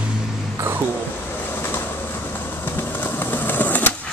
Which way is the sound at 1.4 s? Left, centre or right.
Left.